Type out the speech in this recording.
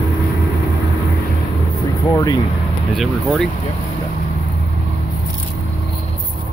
Recording. Is it recording? Yep. Yeah.